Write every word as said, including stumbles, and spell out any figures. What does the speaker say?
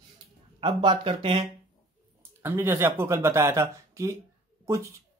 अब बात करते हैं, हमने जैसे आपको कल बताया था कि कुछ